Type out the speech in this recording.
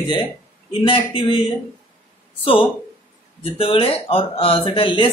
ହେଇଯାଏ? ଇନଆକ୍ଟିଭ ହେଇଯାଏ। ସୋ ଯେତେବେଳେ ସେଟା ଲେସ୍।